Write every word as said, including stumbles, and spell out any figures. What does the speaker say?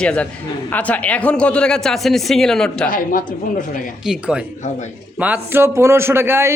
হাজার। আচ্ছা, এখন কত টাকা চাচ্ছেন সিঙ্গেল নটটা? ভাই, মাত্র পনেরোশো টাকা। কি কয়? হ্যাঁ ভাই। মাত্র পনেরোশো টাকায়।